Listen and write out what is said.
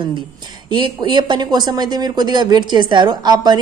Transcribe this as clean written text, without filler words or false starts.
ఉంది. ఏ పని కోసం అయితే మీరు కొద్దిగా వెయిట్ చేస్తారో ఆ పని.